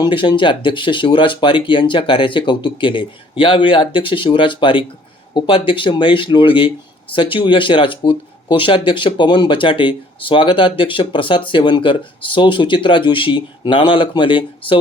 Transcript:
फाउंडेशनचे अध्यक्ष शिवराज पारीख यांच्या कार्याचे कौतुक केले. यावेळी अध्यक्ष शिवराज पारीख, उपाध्यक्ष महेश लोळगे, सचिव यश राजपूत, कोषाध्यक्ष पवन बचाटे, स्वागताध्यक्ष प्रसाद सेवनकर, सौ सुचित्रा जोशी, नाना लखमले, सौ.